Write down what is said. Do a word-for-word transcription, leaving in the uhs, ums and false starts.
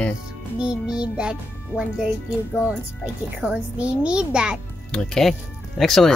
They need that when they do go on spiky cones. They need that. Okay, excellent.